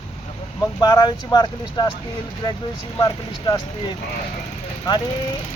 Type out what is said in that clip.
मग 12वीची मार्कलिस्ट असतील, ग्रॅज्युएशनची मार्कलिस्ट असतील आणि.